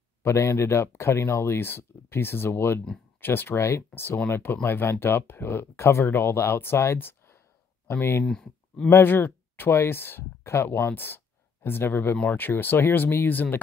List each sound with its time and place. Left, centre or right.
0.2 s speech: left
8.3 s speech: centre
8.9 s speech: left